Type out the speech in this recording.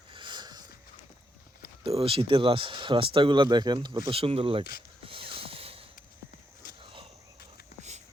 তো শীতের রাস্তাগুলো দেখেন কত সুন্দর লাগে।